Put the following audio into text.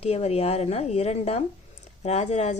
கட்டியவர் யாருன்னா இரண்டாம் ராஜராஜ.